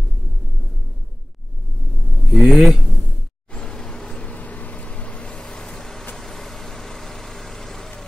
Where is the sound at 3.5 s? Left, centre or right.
Centre.